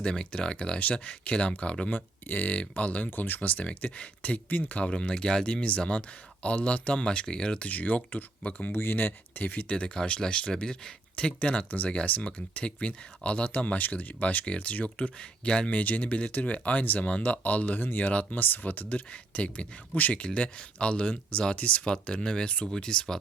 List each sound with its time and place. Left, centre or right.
0.0 s speech: centre
1.9 s speech: left
3.1 s speech: left
4.7 s speech: centre
7.7 s speech: left
8.7 s speech: left
9.6 s speech: left
15.7 s speech: left
18.3 s speech: left
21.9 s speech: centre